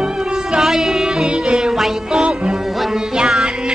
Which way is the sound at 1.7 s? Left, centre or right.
Centre.